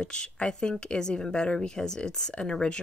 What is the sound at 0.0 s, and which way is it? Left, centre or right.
A woman's voice, centre.